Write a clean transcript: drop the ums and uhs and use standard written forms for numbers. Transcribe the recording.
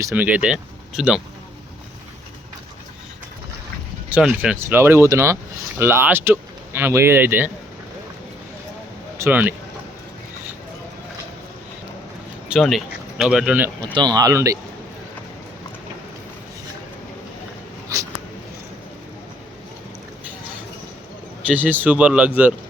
మీకైతే చూద్దాం. చూడండి ఫ్రెండ్స్, లోపలికి పోతున్నాం. లాస్ట్ మనకు పోయేది అయితే చూడండి. చూడండి లోపల ఎట్లున్నాయి, మొత్తం హాల్ ఉంటాయి. వచ్చేసి సూపర్ లగ్జర్.